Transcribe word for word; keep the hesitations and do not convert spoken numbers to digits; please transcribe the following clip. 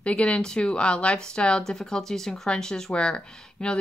They get into uh, lifestyle difficulties and crunches where, you know,